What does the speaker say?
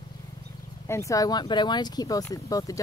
And so I wanted to keep both the